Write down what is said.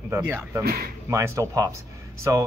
The mine still pops. So